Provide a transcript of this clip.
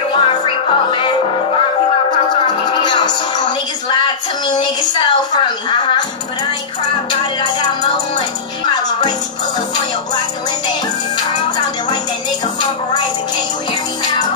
One free pole, man. RP my pops, RP Vito. Niggas lied to me, niggas stole from me. But I ain't cry about it, I got more money. Molly Brazy pull up on your block and let that sounded like that nigga from Verizon. Can you hear me now?